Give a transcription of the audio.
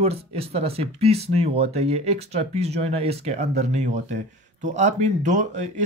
इस तरह से पीस नहीं होते, ये एक्स्ट्रा पीस जो है ना इसके अंदर नहीं होते। तो आप इन दो।